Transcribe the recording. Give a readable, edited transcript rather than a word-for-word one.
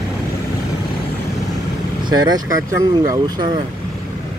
Seres kacang nggak usah lah.